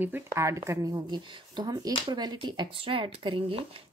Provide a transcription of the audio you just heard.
Add करनी होगी। तो हम एक probability extra add करेंगे।